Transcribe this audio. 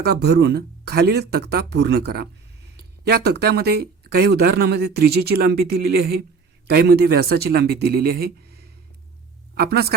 भरून खालील तक्ता पूर्ण करा. या तक्त्यामध्ये काही उदाहरणामध्ये त्रिज्येची लांबी दिलेली आहे, काहीमध्ये व्यासाची लांबी दिलेली आहे. आपणास.